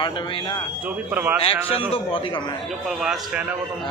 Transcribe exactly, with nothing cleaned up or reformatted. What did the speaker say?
में ही ना जो भी प्रभास एक्शन तो बहुत ही कम है। जो प्रभास फैन है वो तो।